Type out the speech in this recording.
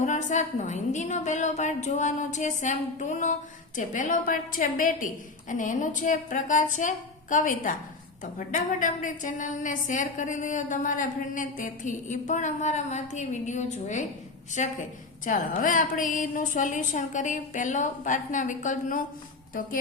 ધોરણ 7નો હિન્દીનો પહેલો પાઠ જોવાનો છે, સેમ 2નો જે પહેલો પાઠ છે બેટી, અને એનો છે પ્રકાર છે કવિતા. તો ફટાફટ આપણી ચેનલને શેર કરી દો તમારા ફ્રેન્ડને, તેથી એ પણ અમારામાંથી વિડીયો જોઈ શકે. ચાલો, હવે આપણે એનું સોલ્યુશન કરી પહેલો પાઠના વિકલ્પનું. તો કે.